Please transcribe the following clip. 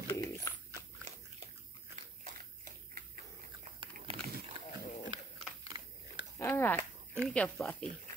Jeez. All right, here you go, Fluffy.